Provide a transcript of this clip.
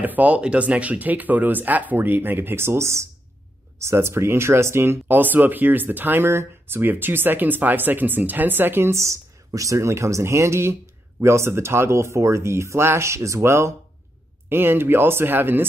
Default, it doesn't actually take photos at 48 megapixels. So that's pretty interesting. Also up here is the timer. So we have 2 seconds, 5 seconds, and 10 seconds, which certainly comes in handy. We also have the toggle for the flash as well. And we also have in this